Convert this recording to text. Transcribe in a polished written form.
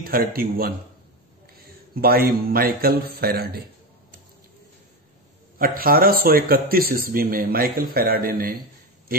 31 by Michael Faraday. 1831 ईस्वी में Michael Faraday ने।